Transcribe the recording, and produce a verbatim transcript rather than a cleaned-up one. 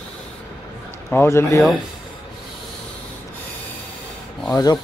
आओ जल्दी आओ, आ जाओ।